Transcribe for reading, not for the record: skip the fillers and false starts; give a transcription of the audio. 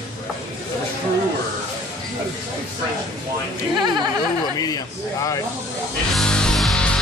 Truer French wine. Ooh, a medium. All right.